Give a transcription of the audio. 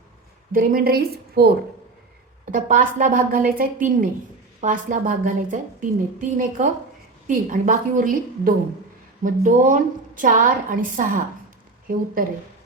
The remainder is 4. आता 5ला भाग घालायचा आहे 3ने. 5ला भाग घालायचा आहे 3ने. 3 एक 3 आणि बाकी उरली 2. मग 2, 4 आणि 6 हे उत्तर आहे.